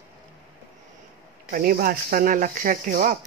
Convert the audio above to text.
आणि भाजताना लक्षात ठेवा.